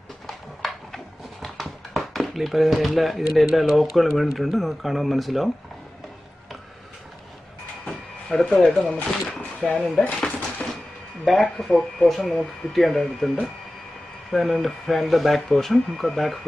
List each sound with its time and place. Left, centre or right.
0.3 s a sound: centre
8.5 s speech: left
8.8 s speech: centre
10.6 s music: left
11.2 s speech: centre
14.3 s speech: centre